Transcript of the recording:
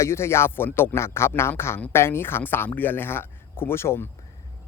อยุธยาฝนตกหนักครับ น้ำขังแปลงนี้ขัง 3 เดือนเลยฮะคุณผู้ชม